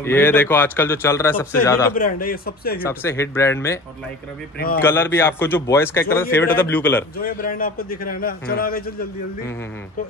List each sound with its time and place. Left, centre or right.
0.0 s a man's voice: centre
2.0 s a man's voice: left
2.8 s a man's voice: centre
4.6 s a man's voice: left
4.8 s a man's voice: centre
7.2 s a man's voice: left